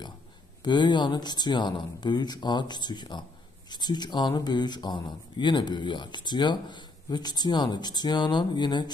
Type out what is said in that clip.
A. Böyük A-nı kiçik A-la, böyük A, kiçik A. Kiçik A-nı böyük A-la, yenə böyük A, kiçik A və kiçik A-nı kiçik A-la, yenə.